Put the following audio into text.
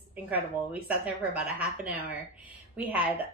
Incredible. We sat there for about a half an hour. We had